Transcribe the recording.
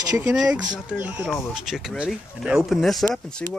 Chicken eggs out there. Look at all those chickens. Ready to open this up and see what.